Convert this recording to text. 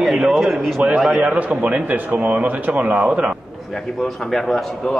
Y luego puedes variar los componentes, como hemos hecho con la otra. Y aquí podemos cambiar ruedas y todo.